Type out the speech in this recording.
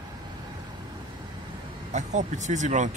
I hope it's visible on